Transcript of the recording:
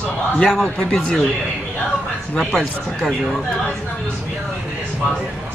Я, мол, победил. Два пальца показывает.